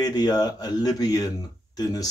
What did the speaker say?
Really a Libyan dynasty.